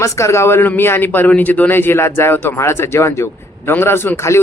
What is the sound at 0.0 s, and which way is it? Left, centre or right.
Speech, left.